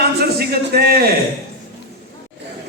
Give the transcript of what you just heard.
Answer ಸಿಗುತ್ತೆ.